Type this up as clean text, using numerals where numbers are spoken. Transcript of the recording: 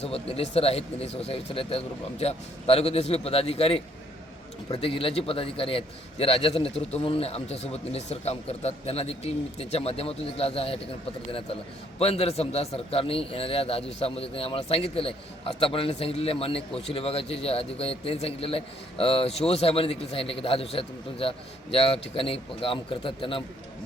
सोबत निलेश सर आहेत, निलेश वसावे सर आहेत. त्याचबरोबर आमच्या तालुक्यातील सगळे पदाधिकारी, प्रत्येक जिल्ह्याचे पदाधिकारी आहेत, जे राज्याचं नेतृत्व म्हणून आमच्यासोबत निलेश सर काम करतात, त्यांना देखील मी त्यांच्या माध्यमातून देखील आज या ठिकाणी पत्र देण्यात आलं. पण जर समजा सरकारने येणाऱ्या 10 दिवसामध्ये त्यांनी आम्हाला सांगितलेलं आहे, आस्थापनाने सांगितलेलं आहे, मान्य कौशल्य विभागाचे जे अधिकारी आहेत त्यांनी सांगितलेलं आहे, शिवसाहेबांनी देखील सांगितलं की 10 दिवसात तुमच्या ज्या ठिकाणी काम करतात त्यांना.